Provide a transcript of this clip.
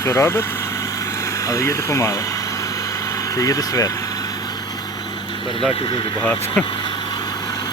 Що робить, але їде помалу. Це їде швидко. Передачі дуже багато.